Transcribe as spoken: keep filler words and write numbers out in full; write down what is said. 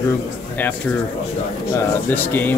Group after uh, this game.